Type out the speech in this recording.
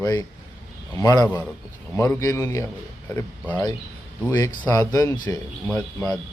ભાઈ, અમારા બાળકો છે, અમારું કહેલું નહીં આવે. અરે ભાઈ, તું એક સાધન છે.